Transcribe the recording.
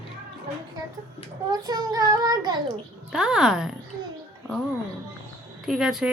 আমার সাথে তোমার সঙ্গে আবার গেল। তাই? ও ঠিক আছে।